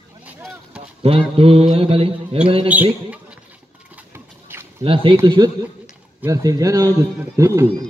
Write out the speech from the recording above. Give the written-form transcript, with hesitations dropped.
1-2, Ebali. Ebali nag-pick. Last 8 to shoot. Garcillano, 2.